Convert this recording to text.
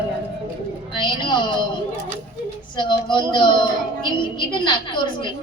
ಏನು ಒಂದು ಇದನ್ನ ತೋರಿಸ್ಲಿ.